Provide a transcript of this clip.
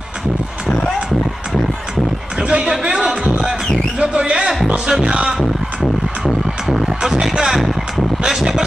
Kdo to byl? Kdo to je? To jsem já. Počkejte, to ještě.